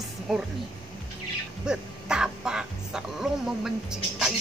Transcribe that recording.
Murni. Betapa Salomo mencintai.